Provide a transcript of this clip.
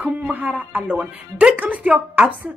ክመሃራ ኣለወን። ደቂ ኣንስትዮ ኣብ